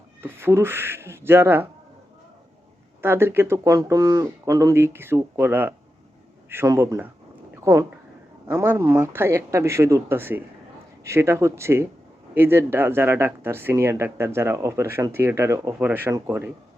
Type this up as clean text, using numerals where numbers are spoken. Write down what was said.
তো পুরুষ যারা, তাদেরকে তো কন্ডম দিয়ে কিছু করা সম্ভব না। এখন আমার মাথায় একটা বিষয় ধরতেছে, সেটা হচ্ছে এই যে যারা doctor, senior doctor, যারা অপারেশন থিয়েটারে অপারেশন করে।